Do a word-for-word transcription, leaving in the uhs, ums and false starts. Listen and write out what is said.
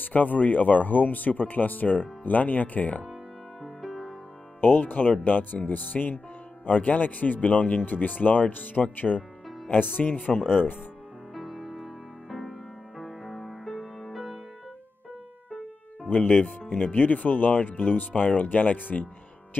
Discovery of our home supercluster, Laniakea. All colored dots in this scene are galaxies belonging to this large structure as seen from Earth. We live in a beautiful large blue spiral galaxy.